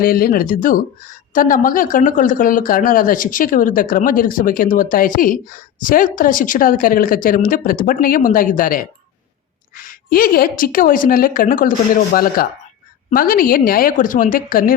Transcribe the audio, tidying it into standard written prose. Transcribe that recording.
ಶಾಲೆಯಲ್ಲಿ ನಡೆದಿದ್ದು, ತನ್ನ ಮಗ ಕಣ್ಣು ಕಳೆದುಕೊಳ್ಳಲು ಕಾರಣರಾದ ಶಿಕ್ಷಕ ವಿರುದ್ಧ ಕ್ರಮ ಜರುಗಿಸಬೇಕೆಂದು ಒತ್ತಾಯಿಸಿ ಕ್ಷೇತ್ರ ಶಿಕ್ಷಣಾಧಿಕಾರಿಗಳ ಕಚೇರಿ ಮುಂದೆ ಪ್ರತಿಭಟನೆಗೆ ಮುಂದಾಗಿದ್ದಾರೆ. ಹೀಗೆ ಚಿಕ್ಕ ವಯಸ್ಸಿನಲ್ಲೇ ಕಣ್ಣು ಕಳೆದುಕೊಂಡಿರುವ ಬಾಲಕ ಮಗನಿಗೆ ನ್ಯಾಯ ಕೊಡಿಸುವಂತೆ ಕಣ್ಣೀರು.